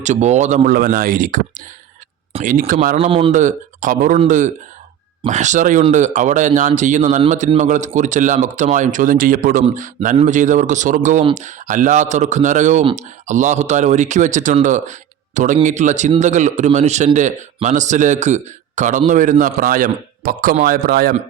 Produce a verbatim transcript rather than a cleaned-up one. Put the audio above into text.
ബോധമുള്ളവനായിരിക്കും. എനിക്ക് മരണമുണ്ട്, ഖബറുണ്ട്, മഹ്ശറയുണ്ട്, അവിടെ ഞാൻ ചെയ്യുന്ന നന്മ തിന്മകളെക്കുറിച്ചെല്ലാം വ്യക്തമായും ചോദ്യം ചെയ്യപ്പെടും. നന്മ ചെയ്തവർക്ക് സ്വർഗവും അല്ലാത്തവർക്ക് നരകവും അള്ളാഹു താല ഒരുക്കി വച്ചിട്ടുണ്ട് തുടങ്ങിയിട്ടുള്ള ചിന്തകൾ ഒരു മനുഷ്യന്റെ മനസ്സിലേക്ക് കടന്നു വരുന്ന പ്രായം, പക്വമായ പ്രായം.